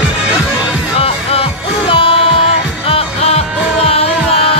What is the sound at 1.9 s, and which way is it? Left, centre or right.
Music, left.